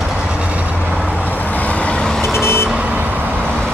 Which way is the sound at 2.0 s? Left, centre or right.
Centre.